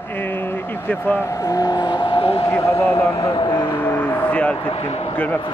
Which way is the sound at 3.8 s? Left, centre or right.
Left.